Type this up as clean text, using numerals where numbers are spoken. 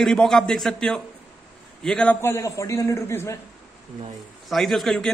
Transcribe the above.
Reebok आप देख सकते हो, ये कल आपको आ जाएगा 1400 रुपीज में। साइज है उसका यूके।